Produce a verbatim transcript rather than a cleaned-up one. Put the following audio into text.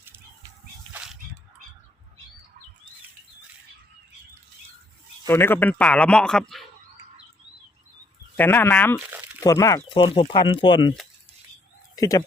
ตัวนี้ก็เป็นป่าละเมาะครับ แต่หน้าน้ำส่วนมากโซนสุพรรณส่วน ที่จะ